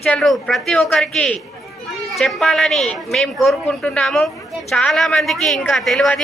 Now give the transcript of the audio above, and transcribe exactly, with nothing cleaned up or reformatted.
టీచర్లు ప్రతి ఒక్కరికి చెప్పాలని మేము కోరుకుంటున్నాము. చాలామందికి ఇంకా తెలియదు.